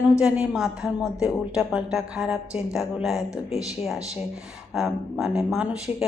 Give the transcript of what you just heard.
কেন জানি মাথার মধ্যে উল্টাপাল্টা খারাপ চিন্তাগুলো এত বেশি আসে, মানে মানসিক।